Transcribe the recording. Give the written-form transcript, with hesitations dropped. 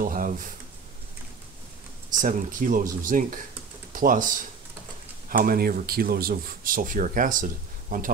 Have 7 kilos of zinc plus how many ever kilos of sulfuric acid on top.